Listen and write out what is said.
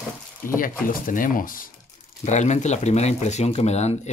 Y aquí los tenemos. Realmente la primera impresión que me dan